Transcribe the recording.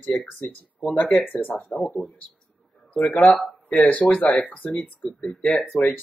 X1、こんだけ生産手段を投入します。それから、消費財 X2 作っていて、それ1